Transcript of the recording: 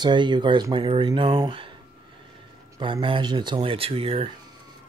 Say you guys might already know, but I imagine it's only a 2-year.